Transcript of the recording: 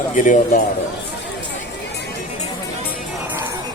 Geliyorlar.